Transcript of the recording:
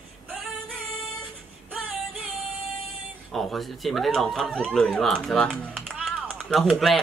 อ๋อเพราะชีไม่ได้ลองท่อนฮุกเลยนี่หว่าใช่ปะ แล้วฮุกแรก